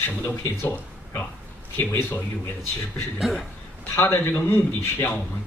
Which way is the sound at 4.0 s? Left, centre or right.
Left.